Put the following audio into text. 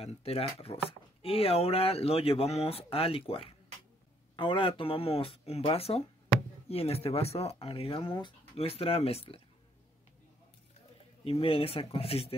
Pantera Rosa. Y ahora lo llevamos a licuar. Ahora tomamos un vaso y en este vaso agregamos nuestra mezcla. Y miren esa consistencia.